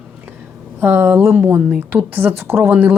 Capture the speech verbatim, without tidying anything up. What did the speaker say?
Е, лимонний. Тут зацукрований.